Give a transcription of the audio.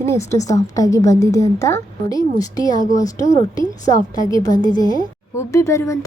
ಎಷ್ಟು ಸಾಫ್ಟಾಗಿ ಬಂದಿದೆ ಅಂತ. ನೋಡಿ, ಮುಷ್ಟಿ ಆಗುವಷ್ಟು ರೊಟ್ಟಿ ಸಾಫ್ಟಾಗಿ ಬಂದಿದೆ. ಉಬ್ಬಿ ಬರುವಂತ.